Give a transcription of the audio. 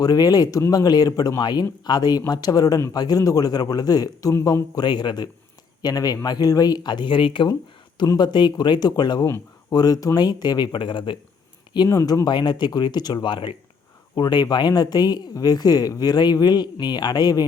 ஒருவேளை துன்பங்கள் ஏற்படுமாயின் அதை மற்றவருடன் பகிர்ந்து கொள்கிற பொழுது துன்பம் குறைகிறது. எனவே மகிழ்வை அதிகரிக்கவும் துன்பத்தை குறைத்து கொள்ளவும் ஒரு துணை தேவைப்படுகிறது. இன்னொன்றும் பயணத்தை குறித்து சொல்வார்கள். உன்னுடைய பயணத்தை வெகு விரைவில் நீ அடைய.